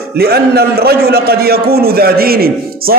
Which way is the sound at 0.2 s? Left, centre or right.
Right.